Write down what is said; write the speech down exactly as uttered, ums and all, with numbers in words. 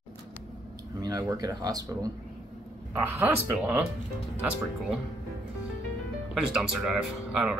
I mean, I work at a hospital. A hospital, huh? That's pretty cool. I just dumpster dive. I don't